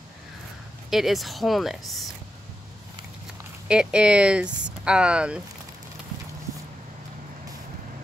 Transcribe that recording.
It is wholeness. It is